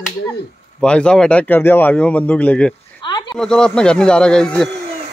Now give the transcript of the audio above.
भाई साहब अटैक कर दिया भाभी में बंदूक लेके। चलो चलो अपने घर नहीं जा रहा गाइस ये।